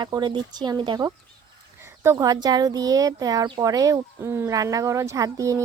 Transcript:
করে দিচ্ছি আমি, দেখো। তো ঘর ঝাড়ু দিয়ে দেওয়ার পরে রান্নাঘরও ঝাড় দিয়ে।